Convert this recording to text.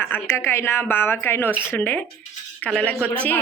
అక్కకైనా బావకైనా వస్తుండే కళలకు వచ్చి.